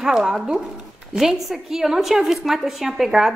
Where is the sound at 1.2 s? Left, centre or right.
Centre.